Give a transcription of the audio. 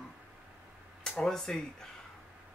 I want to say.